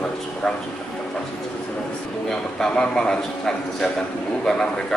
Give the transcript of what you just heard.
200 orang sudah tervaksinasi. Untuk yang pertama memang harus tenaga kesehatan dulu karena mereka